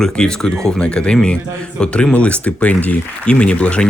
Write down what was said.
Київської духовної академії отримали стипендії імені Блаженнішого.